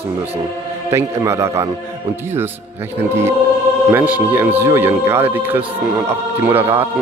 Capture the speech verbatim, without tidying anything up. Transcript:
Müssen. Denkt immer daran. Und dieses rechnen die Menschen hier in Syrien, gerade die Christen und auch die Moderaten,